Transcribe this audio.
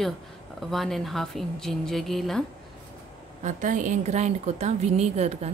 1.5 inch ginger घेयला. आतां हें grind कोता विनीगर घालून.